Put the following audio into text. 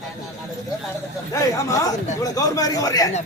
டேய், ஆமா, இவ்வளவு கௌரவமா இறங்கி வர்றியா?